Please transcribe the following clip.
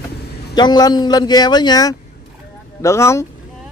Cho lên ghe với nha. Được không?